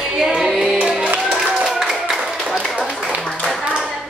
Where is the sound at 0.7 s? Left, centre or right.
Centre.